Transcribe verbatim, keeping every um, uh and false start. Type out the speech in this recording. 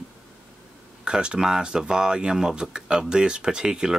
Customize the volume of the, of this particular.